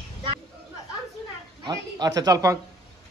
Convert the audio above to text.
अच्छा चल फक।